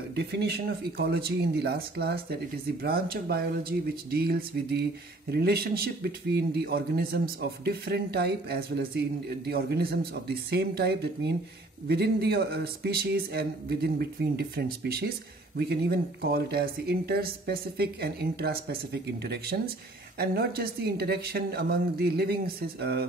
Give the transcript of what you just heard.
Definition of ecology in the last class, that it is the branch of biology which deals with the relationship between the organisms of different type as well as the organisms of the same type. That means within the species and within between different species. We can even call it as the interspecific and intraspecific interactions, and not just the interaction among the living